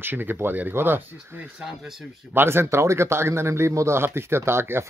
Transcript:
Schiene gebohrt, Erich, oder? Das ist nichts anderes übrig. War das ein trauriger Tag in deinem Leben oder hat dich der Tag erfreut?